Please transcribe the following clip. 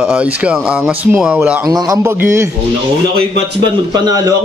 Ayos ka, ang angas mo ha. Wala kang ang ambag eh. Una-una ko yung batch ban, magpanalo ako.